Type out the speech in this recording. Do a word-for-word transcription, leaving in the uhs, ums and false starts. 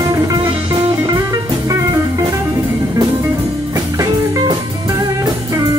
(no speech)